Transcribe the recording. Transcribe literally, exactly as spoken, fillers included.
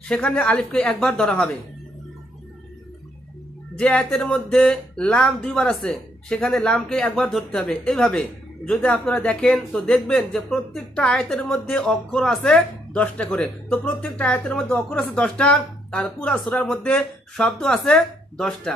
সেখানে আলিফকে একবার ধরা হবে। যে আয়াতের মধ্যে লাম দুইবার আছে সেখানে লামকে একবার ধরতে হবে। এইভাবে যদি আপনারা দেখেন তো দেখবেন যে প্রত্যেকটা আয়াতের মধ্যে অক্ষর আছে দশটা করে। তো প্রত্যেকটা আয়াতের মধ্যে অক্ষর আছে দশটা, আর পুরা সূরার মধ্যে শব্দ আছে দশটা।